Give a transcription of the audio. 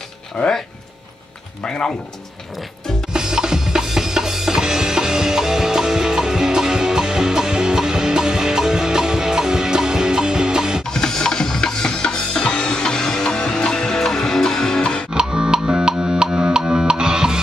All right, bring it on.